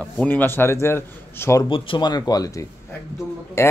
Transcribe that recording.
পূর্ণিমা শাড়িজের সর্বোচ্চ মানের কোয়ালিটি, একদম।